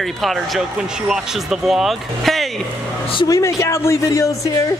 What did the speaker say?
Harry Potter joke when she watches the vlog. Hey, should we make Adley videos here?